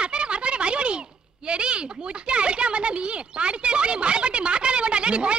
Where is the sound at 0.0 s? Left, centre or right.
Right.